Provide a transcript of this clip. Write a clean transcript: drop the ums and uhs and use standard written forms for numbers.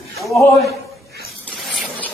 โอ้ย